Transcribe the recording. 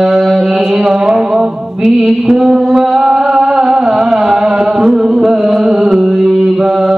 ربكما تكذبان؟